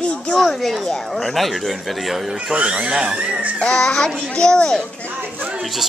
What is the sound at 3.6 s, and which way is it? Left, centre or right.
A child's voice, centre.